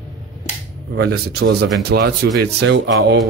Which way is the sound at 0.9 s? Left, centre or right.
Right.